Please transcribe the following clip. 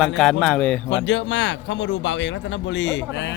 ลังการมากเลย คนเยอะมากเข้ามาดูบ่าวเอกรัตนบุรี